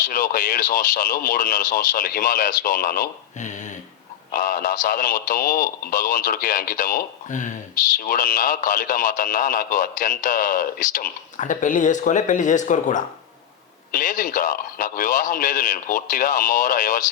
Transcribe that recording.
కాశీలో ఒక 7 సంవత్సరాలు, 3.5 సంవత్సరాలు హిమాలయాస్లో ఉన్నాను. నా సాధన మొత్తము భగవంతుడికి అంకితము. శివుడన్నా కాళికామాతన్నా నాకు అత్యంత ఇష్టం. అంటే పెళ్లి చేసుకోలే, పెళ్లి చేసుకోరు కూడా? లేదు, ఇంకా నాకు వివాహం లేదు. నేను పూర్తిగా అమ్మవారు అయ్యవారి.